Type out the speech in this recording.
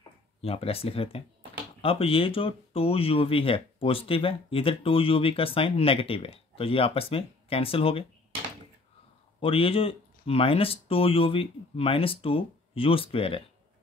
यहाँ पर ऐसे लिख लेते हैं। अब ये जो 2uv है पॉजिटिव है, इधर 2uv का साइन नेगेटिव है, तो ये आपस में कैंसिल हो गए। और ये जो -2uv -2u square है।